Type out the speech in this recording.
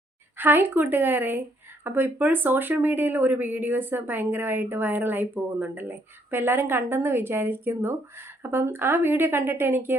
Hi കൂട്ടുകാരെ. അപ്പോൾ ഇപ്പോൾ സോഷ്യൽ മീഡിയയിൽ ഒരു വീഡിയോസ് ഭയങ്കരമായിട്ട് വൈറലായി പോകുന്നുണ്ടല്ലേ? അപ്പോൾ എല്ലാവരും കണ്ടെന്ന് വിചാരിക്കുന്നു. അപ്പം ആ വീഡിയോ കണ്ടിട്ട് എനിക്ക്